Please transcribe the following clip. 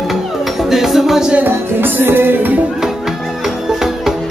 There's so much that I can say.